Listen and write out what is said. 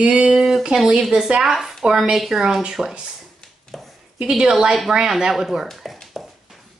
You can leave this out or make your own choice. You could do a light brown, that would work.